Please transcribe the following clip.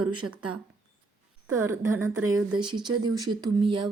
करू शकता. तर धनत्रयोदशीच्या दिवशी तुम्ही या